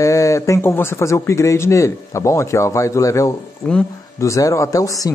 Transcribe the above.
Tem como você fazer o upgrade nele, tá bom? Aqui, ó, vai do level 1, do 0 até o 5.